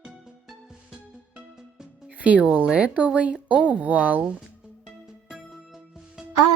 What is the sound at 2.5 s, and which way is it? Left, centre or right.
Speech, right.